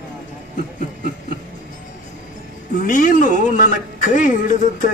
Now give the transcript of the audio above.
ನೀನು ನನ್ನ ಕೈ ಹಿಡಿದದ್ದ.